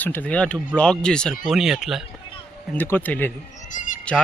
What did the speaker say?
ఉంటుంది కదా, అటు బ్లాక్ చేశారు, పోనీ ఎట్లా ఎందుకో తెలియదు.